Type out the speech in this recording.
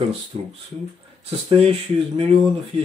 Конструкцию, состоящую из миллионов.